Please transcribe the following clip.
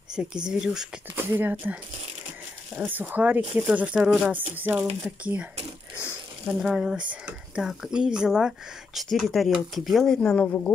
Всякие зверюшки тут, зверята. Сухарики тоже второй раз взяла, он такие. Понравилось. Так, и взяла 4 тарелки белые на Новый год.